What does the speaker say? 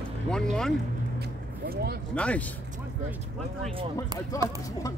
1-1? 1-1. Nice. 1-3. 1-3. I thought it was 1.